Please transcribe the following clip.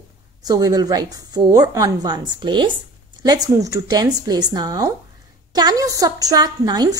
So we will write 4 on ones place. Let's move to tens place now. Can you subtract 9